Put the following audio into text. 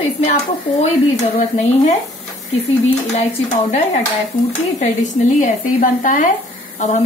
इसमें आपको कोई भी जरूरत नहीं है किसी भी इलायची पाउडर या ड्राई फ्रूट की, ट्रेडिशनली ऐसे ही बनता है। अब हम